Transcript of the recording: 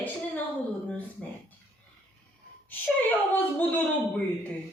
На голодну смерть. Що я у вас буду робити?